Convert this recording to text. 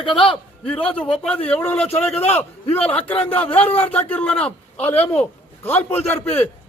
కదా, ఈ రోజు ఉపాధి ఇవ్వడంలో చలే కదా. ఇవాళ అక్రమంగా వేరు వేరు దగ్గరలోన వాళ్ళేమో కాల్పులు జరిపి.